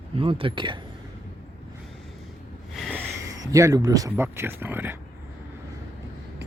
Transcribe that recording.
Ну, таке. Я люблю собак, честно говоря.